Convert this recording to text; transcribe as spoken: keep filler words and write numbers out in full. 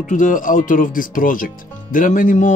To the author of this project. There are many more.